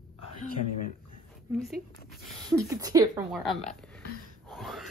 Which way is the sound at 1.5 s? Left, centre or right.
Centre.